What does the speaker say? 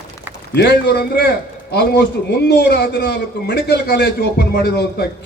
700 ಅಂದ್ರೆ almost 314 medical college open ಮಾಡಿರುವಂತ.